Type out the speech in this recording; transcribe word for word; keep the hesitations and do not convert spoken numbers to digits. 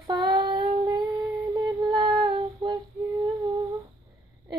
Falling in love with you.